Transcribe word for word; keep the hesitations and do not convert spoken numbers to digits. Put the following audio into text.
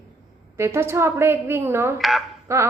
แต่ถ้าชอบเลขวิ่งเนาะ ครับ ก็เอา